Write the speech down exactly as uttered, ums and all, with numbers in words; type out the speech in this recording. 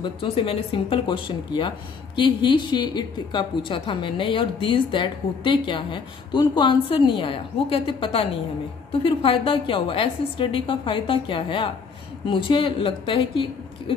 बच्चों से मैंने सिंपल क्वेश्चन किया कि ही, she, it का पूछा था मैंने और these, that होते क्या हैं, तो उनको आंसर नहीं आया। वो कहते पता नहीं हमें। तो फिर फ़ायदा क्या हुआ? ऐसी स्टडी का फ़ायदा क्या है? मुझे लगता है कि।